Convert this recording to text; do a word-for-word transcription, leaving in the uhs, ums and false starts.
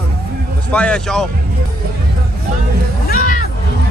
Das feiere ich auch.